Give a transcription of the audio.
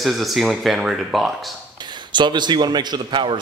This is a ceiling fan rated box. So obviously you want to make sure the power